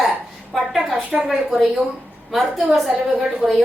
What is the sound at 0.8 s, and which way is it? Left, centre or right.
A woman's voice, centre.